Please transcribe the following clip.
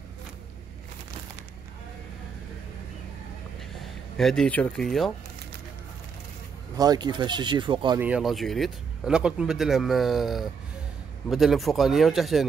هذه تركية، هاي كيفاش تجي الفوقانيه la gilette. أنا قلت نبدلهم فوقانيه وتحتانيه.